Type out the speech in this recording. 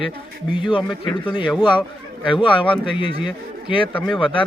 બીજું, અમે ખેડૂતોને એવું આહવાન કરીએ છીએ કે તમે વધારે.